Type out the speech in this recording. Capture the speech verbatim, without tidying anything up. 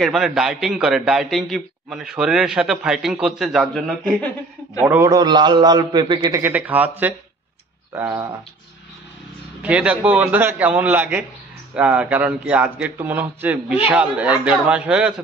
মানে ডায়েটিং করে, ডায়েটিং কি মানে শরীরের সাথে ফাইটিং করছে, যার জন্য কি বড় বড় লাল লাল পেঁপে কেটে কেটে খাওয়াচ্ছে। তা খেয়ে দেখবো বন্ধুরা কেমন লাগে, কারণ কি আজকে একটু মনে হচ্ছে বিশাল, এক দেড় মাস হয়ে গেছে।